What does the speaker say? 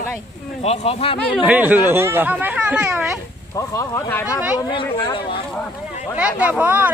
ขอภาพรวม ไม่รู้ครับ เอาไหม5 ไร่เอาไหม ขอถ่ายภาพรวมได้ไหมครับ แล้วแต่พ่อ